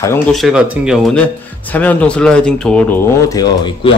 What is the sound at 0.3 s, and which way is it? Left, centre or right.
Speech, centre.